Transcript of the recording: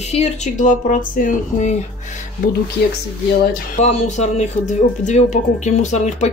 Кефирчик 2%. Буду кексы делать. Две упаковки мусорных.